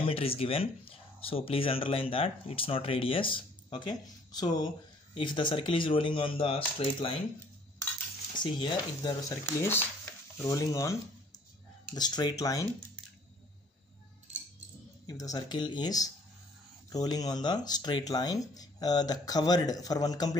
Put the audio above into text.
Diameter is given, so please underline that it's not radius. Okay, so if the circle is rolling on the straight line, see here, if the circle is rolling on the straight line, if the circle is rolling on the straight line, the covered for one complete